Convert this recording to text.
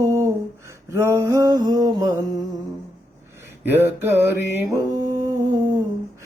Rahman, ইয়া কারিমু।